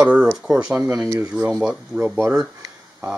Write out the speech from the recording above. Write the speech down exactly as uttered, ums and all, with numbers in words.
Butter, of course, I'm going to use real, real butter.